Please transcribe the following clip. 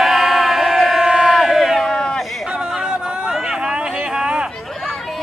เฮฮาเฮฮา